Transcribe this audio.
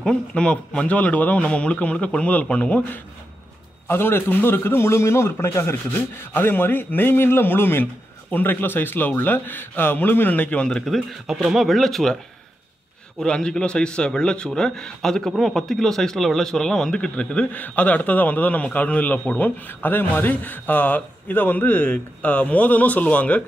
நம்ம மஞ்சவால் நடுவை தான் நம்ம முழுக்க முழுக்க கொள்முதல் பண்ணுவோம். அதனுடைய துண்டும் இருக்குது, முழு மீனும் விற்பனைக்காக இருக்குது. அதே மாதிரி நெய் மீனில் முழு மீன் 1.5 கிலோ சைஸில் உள்ள முழு மீன் இன்னைக்கு வந்திருக்குது. அப்புறமா வெள்ளச்சூரை ஒரு 5 கிலோ சைஸ் வெள்ளச்சூரை, அதுக்கப்புறமா 10 கிலோ சைஸில் உள்ள வெள்ளச்சூரெல்லாம் வந்துக்கிட்டு இருக்குது. அது அடுத்ததாக வந்ததாக நம்ம காணொலியில் போடுவோம். அதே மாதிரி இதை வந்து மோதனும் சொல்லுவாங்க.